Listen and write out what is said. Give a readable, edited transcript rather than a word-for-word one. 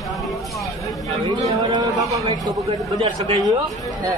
બાપા, કંઈક તો બજાર સગાઈ ગયો.